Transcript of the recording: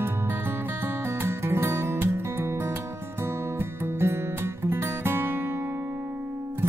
(no speech)